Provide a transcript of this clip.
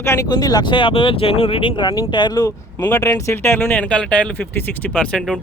కానీ ఉంది. 1,50,000 genuine reading, running టైర్లు ముంగట రెండు సిల్ టైర్లు ఉన్నాయి, వెనకాల టైర్లు 50-60% ఉంటాయి.